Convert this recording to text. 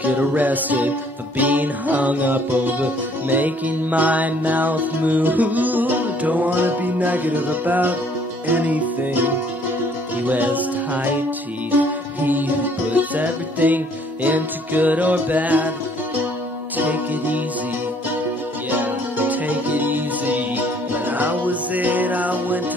Get arrested for being hung up over making my mouth move. Don't wanna be negative about anything. He wears tight teeth, he who puts everything into good or bad. Take it easy, yeah, take it easy. When I was 8, I went to